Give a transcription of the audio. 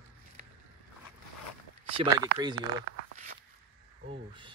Shit about to get crazy, yo. Oh, shit.